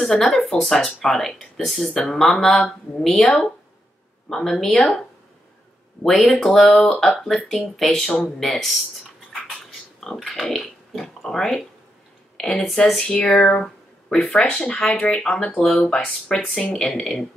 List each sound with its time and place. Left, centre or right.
0.0 s speech: centre
6.0 s speech: centre
9.9 s speech: centre
13.0 s a sound: left
13.4 s speech: centre
15.5 s speech: centre